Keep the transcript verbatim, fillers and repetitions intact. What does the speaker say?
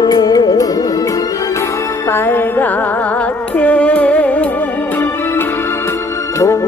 빨갛게.